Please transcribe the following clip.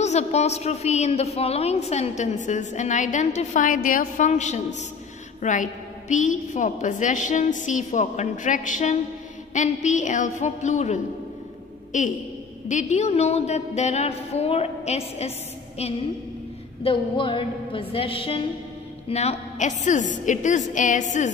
Use apostrophe in the following sentences and identify their functions. Write P for possession, C for contraction, and PL for plural. A. Did you know that there are 4 S's in the word possession? Now S's, it is S's.